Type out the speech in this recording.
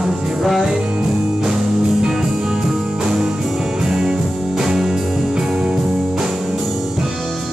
Serves you right.